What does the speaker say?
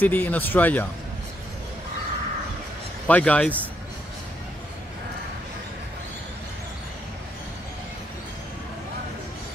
City in Australia. Bye guys.